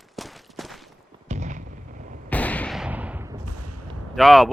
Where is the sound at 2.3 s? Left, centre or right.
Centre.